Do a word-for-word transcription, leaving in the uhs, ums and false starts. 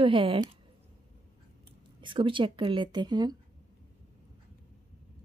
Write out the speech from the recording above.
जो है इसको भी चेक कर लेते हैं।